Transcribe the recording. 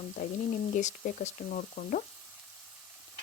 ಇದ್ದೀನಿ. ನಿಮ್ಗೆ ಎಷ್ಟು ಬೇಕಷ್ಟು ನೋಡಿಕೊಂಡು.